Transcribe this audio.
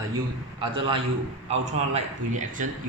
You adalah you ultra light punya action.